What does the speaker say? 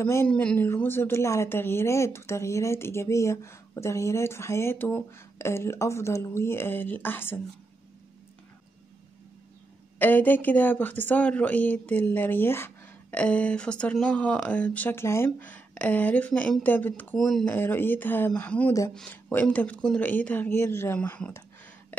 كمان من الرموز اللي بتدل على تغييرات وتغييرات إيجابية وتغييرات في حياته للأفضل وللأحسن. ده كده باختصار رؤية الرياح، فسرناها بشكل عام، عرفنا إمتى بتكون رؤيتها محمودة وامتى بتكون رؤيتها غير محمودة.